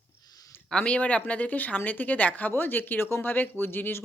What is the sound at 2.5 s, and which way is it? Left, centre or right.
A woman's voice, left.